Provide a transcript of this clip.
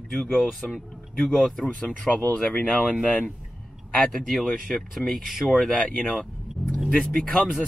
Do go through some troubles every now and then at the dealership to make sure that, you know, this becomes a